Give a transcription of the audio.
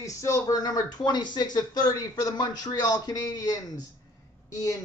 Silver, number 26 of 30 for the Montreal Canadiens, Ian.